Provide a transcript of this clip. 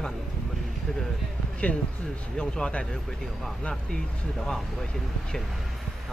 反我们这个限制使用塑料袋的规定的话，那第一次的话，我们会先劝导。